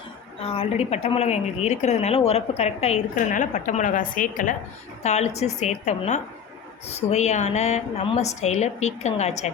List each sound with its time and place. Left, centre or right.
0.3 s a woman's voice: left